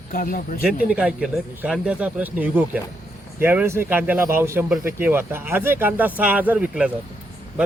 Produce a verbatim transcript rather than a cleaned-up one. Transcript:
जनतेने काय केलं, कांद्याचा प्रश्न युगो केला. त्यावेळेस कांद्याला भाव शंभर टक्के होता. आजही कांदा सहा हजार विकला जातो.